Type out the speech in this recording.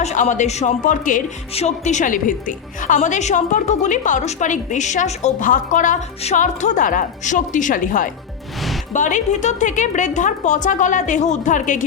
আমাদের সম্পর্কের শক্তিশালী ভিত্তি। আমাদের সম্পর্কগুলি পারস্পরিক বিশ্বাস ও ভাগ করা স্বার্থ দ্বারা শক্তিশালী হয়। বাড়ির ভিতর থেকে বৃদ্ধার পচা গলা দেহ উদ্ধারকে।